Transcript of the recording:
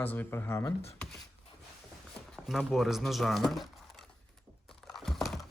Газовий пергамент. Набори з ножами.